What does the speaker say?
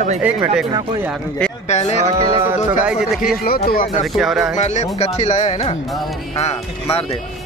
एक मिनट एक मिनट, पहले अकेले को दो तो गाइस ये देखिए लो तो अपना क्या हो रहा है। मार ले, कच्ची लाया है ना, हाँ मार दे।